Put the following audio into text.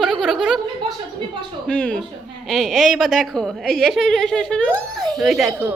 ঘোরো ঘোরো ঘোরো। তুমি বসো, তুমি বসো। বসো, হ্যাঁ। এইবার দেখো, এই এসো এসো এসো এসো, ওই দেখো।